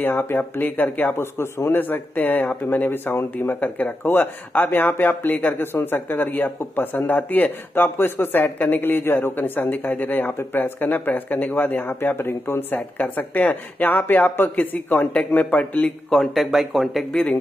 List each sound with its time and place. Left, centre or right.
0.0 s speech: left
16.1 s speech: centre
17.1 s speech: centre